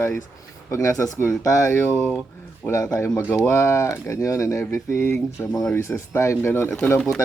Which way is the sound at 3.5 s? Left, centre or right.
Left.